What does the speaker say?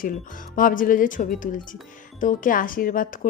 ভাবছিল যে ছবি তুলছি। তো ওকে আশীর্বাদ।